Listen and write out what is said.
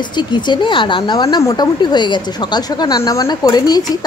এসছি কিচেনে, আর রান্নাবান্না মোটামুটি হয়ে গেছে। সকাল সকাল রান্নাবান্না করে নিয়েছি।